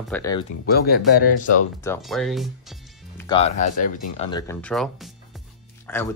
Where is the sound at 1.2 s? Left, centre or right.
Left.